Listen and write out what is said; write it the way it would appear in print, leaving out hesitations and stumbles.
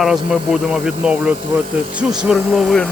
Зараз ми будемо відновлювати цю свердловину.